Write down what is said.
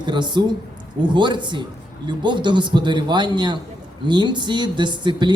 Красу, угорці — любов до господарювання, німці — дисципліну.